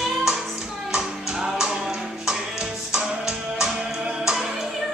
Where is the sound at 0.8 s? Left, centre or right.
Centre.